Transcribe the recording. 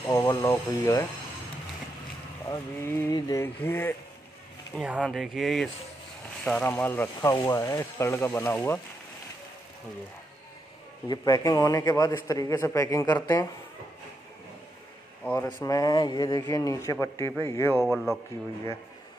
Overlock हुई है। अभी देखिए यहाँ देखिए ये सारा माल रखा हुआ है स्कर्ट का बना हुआ। ये पैकिंग होने के बाद इस तरीके से पैकिंग करते हैं। और इसमें ये देखिए नीचे पट्टी पे ये ओवरलॉक की हुई है।